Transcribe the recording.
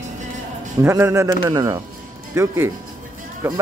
No, no, no, no, no, no, no. Dookie, come back.